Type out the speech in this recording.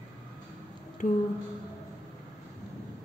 2.